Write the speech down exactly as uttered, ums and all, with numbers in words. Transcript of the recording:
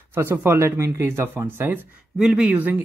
First of all, let me increase the font size. We'll be using